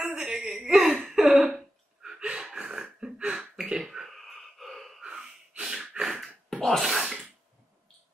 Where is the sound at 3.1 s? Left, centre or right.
Right.